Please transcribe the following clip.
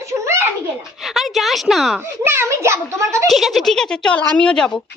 শুনবো না, আমি গেলাম। আরে যাস না। না, আমি যাবো, তোমার কথা। ঠিক আছে ঠিক আছে, চল আমিও যাব।